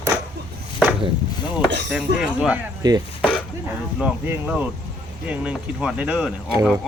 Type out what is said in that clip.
เราแต่งเพลงตัว ที่ ร้องเพลงเราเพลงหนึ่งคิดฮอดได้เด้อเนี่ยออกแล้ว